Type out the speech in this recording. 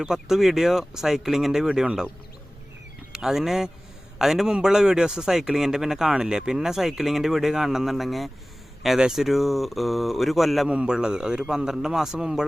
ഒരു 10 video സൈക്ലിങ്ങിന്റെ video ഉണ്ടാവും. അതിന്റെ മുമ്പുള്ള വീഡിയോസ് സൈക്ലിങ്ങിന്റെ പിന്നെ കാണില്ല. പിന്നെ സൈക്ലിങ്ങിന്റെ വീഡിയോ കാണണമെന്നുണ്ടെങ്കിൽ ഏകദേശം ഒരു കൊല്ലം മുമ്പുള്ളത്, അതൊരു 12 മാസം മുമ്പുള്ള.